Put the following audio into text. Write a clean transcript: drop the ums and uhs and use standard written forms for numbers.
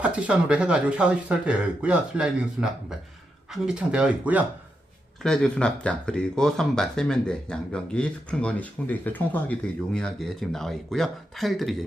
파티션으로 해가지고 샤워 시설 되어 있고요. 슬라이딩 수납, 환기창 되어 있고요. 슬라이딩 수납장, 그리고 선반, 세면대, 양변기, 스프링건이 시공되어 있어 청소하기 되게 용이하게 지금 나와 있고요. 타일들이.